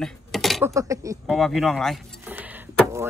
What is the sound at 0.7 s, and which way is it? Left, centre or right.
Speech, centre.